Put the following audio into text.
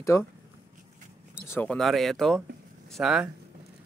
Ito. So, kunwari ito, sa.